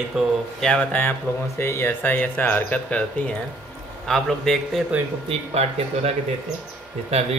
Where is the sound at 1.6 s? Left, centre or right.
Left; by 3.3 s centre.